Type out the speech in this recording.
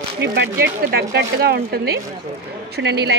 మీ బడ్జెట్కి తగ్గట్టుగా ఉంటుంది. చూడండి, ఇలా.